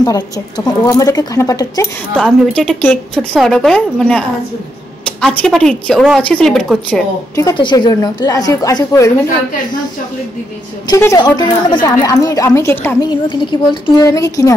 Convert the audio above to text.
পাঠাচ্ছে, তখন ও আমাদেরকে খানা পাঠাচ্ছে। তো আমি ভেবেছি একটা কেক ছোট অর্ডার করে, মানে আজকে পাঠিয়ে দিচ্ছে, ওরা আজকে সেলিব্রেট করছে, ঠিক আছে, সেই জন্য তাহলে আজকে আজকে করে মানে ঠিক আছে, ওটার জন্য বলছি আমি কেকটা আমি কিনবো, কিন্তু কি বলতো, তুই আর আমাকে কিনে।